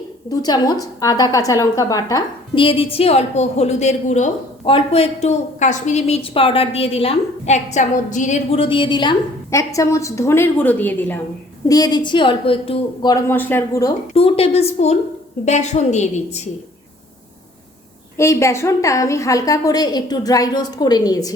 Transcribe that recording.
2 চামচ আদা কাঁচা লঙ্কা বাটা দিয়ে দিচ্ছি, অল্প হলুদের গুঁড়ো, অল্প একটু কাশ্মীরি মির্চ পাউডার দিয়ে দিলাম, 1 চামচ জিরের গুঁড়ো দিয়ে দিলাম, 1 চামচ ধনের গুঁড়ো দিয়ে দিলাম। দিয়ে দিচ্ছি অল্প একটু গরম মশলার গুঁড়ো, 2 টেবিল স্পুন বেসন দিয়ে দিচ্ছি। এই বেসনটা আমি হালকা করে একটু ড্রাই রোস্ট করে নিয়েছি।